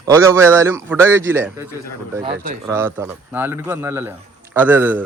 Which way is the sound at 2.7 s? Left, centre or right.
Centre.